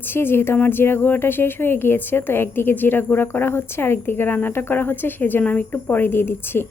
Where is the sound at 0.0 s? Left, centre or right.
Left.